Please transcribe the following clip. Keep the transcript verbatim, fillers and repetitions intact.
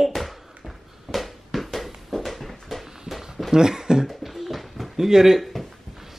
You get it.